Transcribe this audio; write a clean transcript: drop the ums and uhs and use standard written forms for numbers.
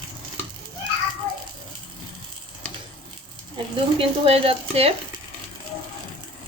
একদম কিন্তু হয়ে যাচ্ছে।